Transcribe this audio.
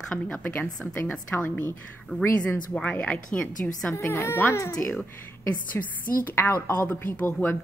Coming up against something that's telling me reasons why I can't do something I want to do, is to seek out all the people who have